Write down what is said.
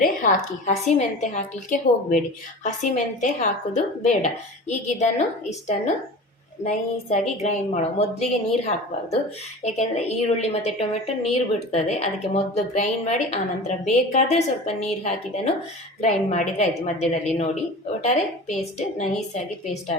ಹಾಕಿ, ಹಸಿ ಮೆಂತೆ ಹಾಕಲಿಕ್ಕೆ ಹೋಗಬೇಡಿ, ಹಸಿ ಮೆಂತೆ ಹಾಕೋದು ಬೇಡ. ಈಗ ಇದನ್ನು ಇಷ್ಟನ್ನು ನೈಸಾಗಿ ಗ್ರೈಂಡ್ ಮಾಡುವ. ಮೊದಲಿಗೆ ನೀರು ಹಾಕಬಾರ್ದು, ಏಕೆಂದರೆ ಈರುಳ್ಳಿ ಮತ್ತು ಟೊಮೆಟೊ ನೀರು ಬಿಡ್ತದೆ. ಅದಕ್ಕೆ ಮೊದಲು ಗ್ರೈಂಡ್ ಮಾಡಿ ಆನಂತರ ಬೇಕಾದರೆ ಸ್ವಲ್ಪ ನೀರು ಹಾಕಿ ಇದನ್ನು ಗ್ರೈಂಡ್ ಮಾಡಿದರೆ ಆಯಿತು. ಮಧ್ಯದಲ್ಲಿ ನೋಡಿ, ಒಟ್ಟಾರೆ ಪೇಸ್ಟ್ ನೈಸಾಗಿ ಪೇಸ್ಟ್.